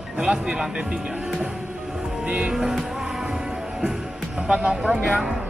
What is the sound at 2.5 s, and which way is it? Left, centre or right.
Speech, centre.